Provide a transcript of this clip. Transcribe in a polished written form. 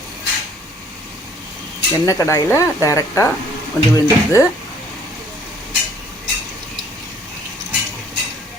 எண்ணெய் கடாயில் டைரெக்டாக வந்து விழுந்துடுது.